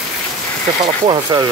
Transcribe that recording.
Você fala, porra, Sérgio,